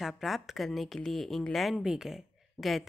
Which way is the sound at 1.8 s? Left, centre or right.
Centre.